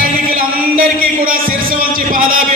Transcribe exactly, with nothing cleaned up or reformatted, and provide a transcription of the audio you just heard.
సైనికులందరికీ కూడా శిరసు వంచి పాదాభి.